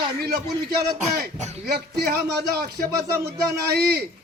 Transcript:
मी लपून विचारत नाही. व्यक्ती हा माझा आक्षेपाचा मुद्दा नाही.